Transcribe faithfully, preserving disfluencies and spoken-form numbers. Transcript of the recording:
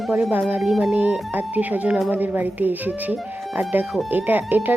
পরে বাঙালি মানে আত্মীয় স্বজন আমাদের বাড়িতে এসেছে। আর দেখো, এটা এটা।